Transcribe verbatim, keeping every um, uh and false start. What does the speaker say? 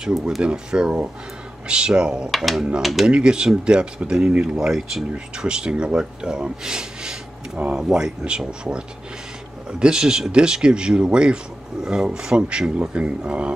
Within a ferrocell, and uh, then you get some depth, but then you need lights, and you're twisting elect um, uh, light and so forth. This is this gives you the wave uh, function looking uh,